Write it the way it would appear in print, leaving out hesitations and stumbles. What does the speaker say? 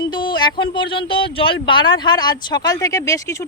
কিন্তু এখন পর্যন্ত জল বাড়ার হার আজ সকাল থেকে বেশ কিছু।